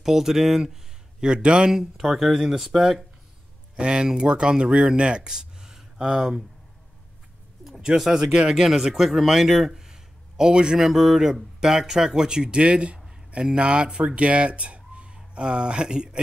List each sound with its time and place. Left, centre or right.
0.0 s speech: centre
1.2 s speech: centre
3.7 s speech: centre
7.6 s speech: centre
10.9 s speech: centre